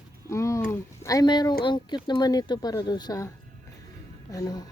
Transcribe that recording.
Ay, mayroong ang cute naman nito para dun sa ano.